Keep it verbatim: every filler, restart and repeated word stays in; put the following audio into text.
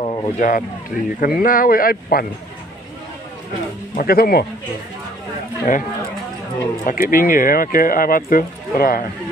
Oh, jadi kena weh aipan. Makan semua. Eh. Sakit pinggir eh, makan air batu. Terang.